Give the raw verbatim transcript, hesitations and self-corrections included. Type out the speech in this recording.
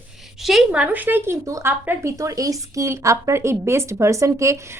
সেই মানুষটাই কিন্তু আপনার ভিতর এই স্কিল, আপনার এই বেস্ট ভার্সনকে।